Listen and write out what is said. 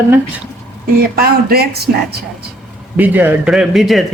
એ પાઉ ડ્રેક્સના છે આજ. બીજેથી.